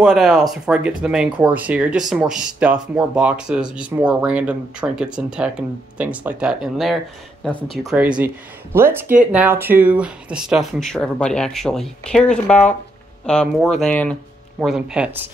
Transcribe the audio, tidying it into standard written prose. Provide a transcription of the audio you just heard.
What else before I get to the main course here? Just some more stuff, more boxes, just more random trinkets and tech and things like that in there. Nothing too crazy. Let's get now to the stuff I'm sure everybody actually cares about more than pets.